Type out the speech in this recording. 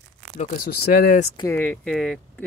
Lo que sucede es que